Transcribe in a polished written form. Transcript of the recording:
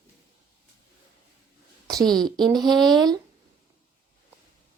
3, inhale.